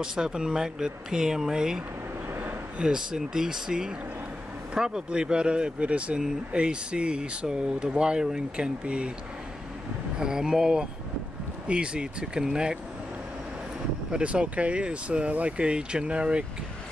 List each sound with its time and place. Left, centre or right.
0.0 s speech: centre
2.8 s speech: centre
8.6 s speech: right
10.1 s speech: centre
14.1 s speech: right